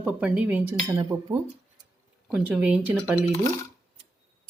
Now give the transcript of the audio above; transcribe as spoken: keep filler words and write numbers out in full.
పప్పు అండి, వేయించిన శనగపప్పు, కొంచెం వేయించిన పల్లీలు.